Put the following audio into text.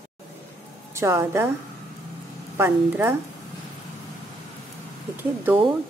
14, 15, देखिए 2,